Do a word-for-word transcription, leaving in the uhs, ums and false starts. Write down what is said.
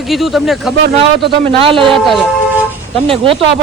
કીધું તમને ખબર ના હોય તો તમે ના લઈ હતા, તમને ગોતવા.